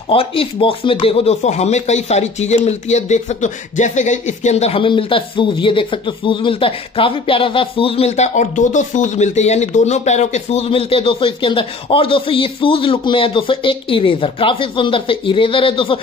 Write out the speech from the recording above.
और इस बॉक्स में देखो दोस्तों हमें कई सारी चीजें मिलती है, देख सकते हो। जैसे गाइस इसके अंदर हमें मिलता है शूज, ये देख सकते हो शूज मिलता है, काफी प्यारा सा शूज मिलता है और दो दो शूज मिलते हैं, यानी दोनों पैरों के शूज मिलते हैं दोस्तों इसके अंदर। और दोस्तों ये शूज लुक में है दोस्तों एक इरेजर, काफी सुंदर से इरेजर है दोस्तों।